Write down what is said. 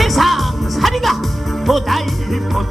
세상 살이가 보달보달.